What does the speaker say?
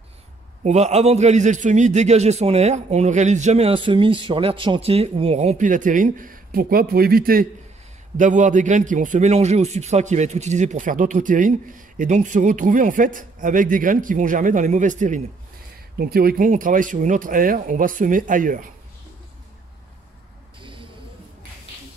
On va, avant de réaliser le semis, dégager son aire. On ne réalise jamais un semis sur l'aire de chantier où on remplit la terrine. Pourquoi ? Pour éviter d'avoir des graines qui vont se mélanger au substrat qui va être utilisé pour faire d'autres terrines et donc se retrouver en fait avec des graines qui vont germer dans les mauvaises terrines. Donc théoriquement, on travaille sur une autre aire, on va semer ailleurs.